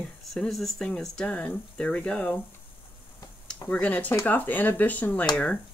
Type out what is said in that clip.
As soon as this thing is done, there we go. We're going to take off the inhibition layer.